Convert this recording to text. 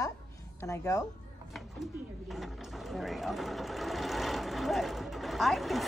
And I go, there we go. Look, I can